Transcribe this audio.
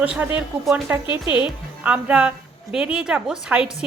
প্রসাদের কুপনটা কেটে আমরা বেরিয়ে যাব সাইট।